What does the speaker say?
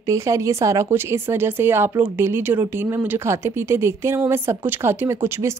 खैर ये सारा कुछ इस वजह से आप लोग डेली जो रूटीन में मुझे खाते पीते देखते हैं ना, वो मैं सब कुछ खाती हूँ, मैं कुछ भी।